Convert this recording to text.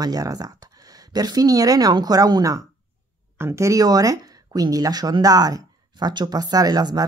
Maglia rasata. Per finire ne ho ancora una anteriore, quindi lascio andare, faccio passare la sbarrata.